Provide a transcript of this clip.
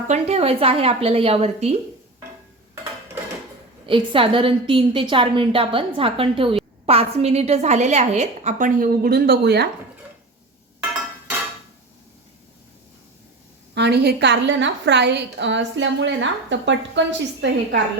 झाकण ठेवायचं आहे आपल्याला यावरती. एक साधारण 3 ते 4 मिनिटं आपण झाकण ठेवूया. 5 मिनिटं झालेले आहेत, आपण हे उघडून बघूया. आणि हे कारलं ना फ्राय असल्यामुळे ना तर पटकन शिजतं हे कारलं.